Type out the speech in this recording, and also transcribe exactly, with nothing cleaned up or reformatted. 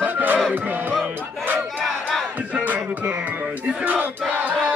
Isso é love, cara. Isso é love, caralho.